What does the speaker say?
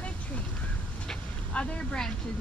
Other trees, other branches.